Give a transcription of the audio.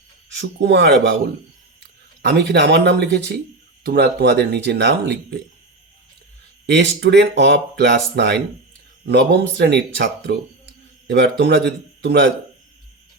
সুকুমার বাউল। আমি এখানে আমার নাম লিখেছি, তোমরা তোমাদের নিজের নাম লিখবে। A student of class 9, নবম শ্রেণীর ছাত্র। এবার তোমরা যদি তোমরা